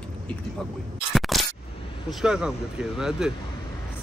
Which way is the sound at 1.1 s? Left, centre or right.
Centre.